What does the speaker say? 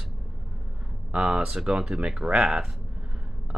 So going through McGrath.